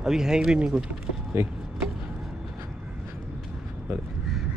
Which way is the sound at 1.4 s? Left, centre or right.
Right.